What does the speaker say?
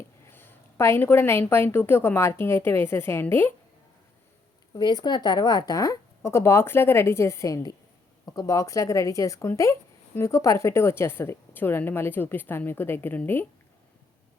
పైన కూడా 9.2కి ఒక మార్కింగ్ అయితే వేసేసేయండి. వేసుకున్న తర్వాత ఒక బాక్స్ లాగా రెడీ చేసేయండి. ఒక బాక్స్ లాగా రెడీ చేసుకుంటే మీకు పర్ఫెక్ట్గా వచ్చేస్తుంది. చూడండి, మళ్ళీ చూపిస్తాను మీకు దగ్గరుండి.